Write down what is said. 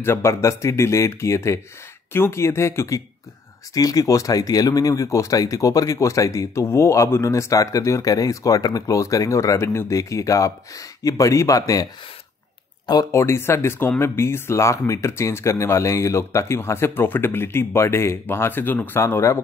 जबरदस्ती डिलेड किए थे। क्यों किए थे? क्योंकि स्टील की कॉस्ट आई थी, एल्यूमिनियम की कॉस्ट आई थी, कॉपर की कॉस्ट आई थी, तो वो अब उन्होंने स्टार्ट कर दी और कह रहे हैं इस क्वार्टर में क्लोज करेंगे और रेवेन्यू देखिएगा आप। ये बड़ी बातें हैं। और ओडिशा डिस्कॉम में 20 लाख मीटर चेंज करने वाले हैं ये लोग, ताकि वहां से प्रॉफिटेबिलिटी बढ़े, वहां से जो नुकसान हो रहा है वो।